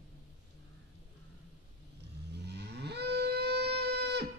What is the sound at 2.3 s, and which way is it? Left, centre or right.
Livestock, right.